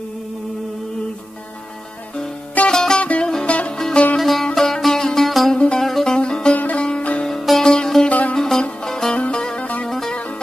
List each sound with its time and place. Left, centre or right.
2.7 s music: centre
3.0 s music: left
3.7 s music: centre
5.5 s music: centre
5.9 s music: centre
6.1 s music: centre
6.5 s music: left
7.2 s sitar: centre
7.6 s music: centre
8.1 s music: left
8.4 s music: centre